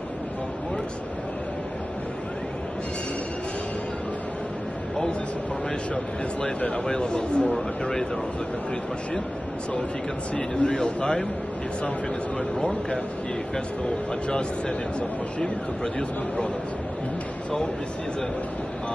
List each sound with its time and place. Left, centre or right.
6.9 s speech: left
10.3 s speech: left
12.5 s speech: left
15.0 s speech: left